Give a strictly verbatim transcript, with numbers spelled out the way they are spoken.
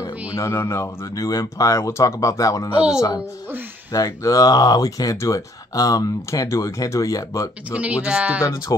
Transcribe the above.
No, no, no. The New Empire. We'll talk about that one another oh. time. That oh, we can't do it. Um, can't do it. Can't do it yet. But it's gonna be we'll just get done the